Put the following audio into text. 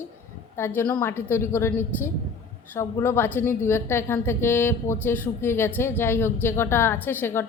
তার জন্য মাটি তৈরি করে নিচ্ছি। সবগুলো বাঁচেনি, দু একটা এখান থেকে পচে শুকিয়ে গেছে। যাই হোক, যে কটা আছে সে কটা।